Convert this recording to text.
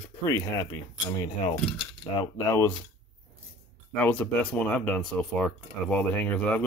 Pretty happy. I mean, hell, that was the best one I've done so far out of all the hangers that I've